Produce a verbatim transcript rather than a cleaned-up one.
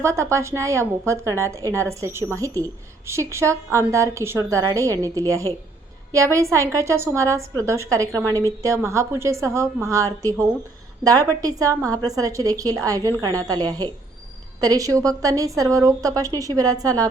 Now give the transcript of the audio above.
तपासण्या या मोफत करण्यात येणार असल्याची माहिती शिक्षक आमदार किशोर दराडे यांनी दिली आहे. यावेळी सायंकाळच्या सुमारास प्रदोष कार्यक्रमानिमित्त महापूजेसह महाआरती होऊन दाळबट्टीचा महाप्रसादाचे देखील आयोजन करण्यात आले आहे. तरी शिवभक्तांनी सर्व रोग तपासणी शिबिराचा लाभ.